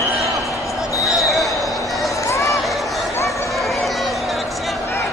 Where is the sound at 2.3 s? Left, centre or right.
Left.